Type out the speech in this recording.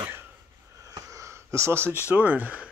The sausage sorted.